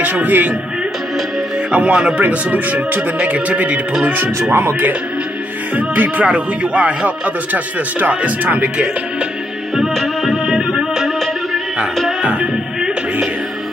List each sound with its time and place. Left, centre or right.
0.0 s speech: right
1.7 s a man's voice: centre
2.1 s a man's voice: right
4.0 s speech: right
5.8 s a man's voice: right
9.9 s music: centre
12.2 s music: right